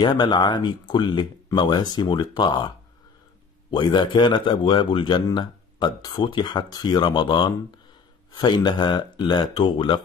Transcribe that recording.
أيام العام كله مواسم للطاعة، وإذا كانت أبواب الجنة قد فتحت في رمضان فإنها لا تغلق.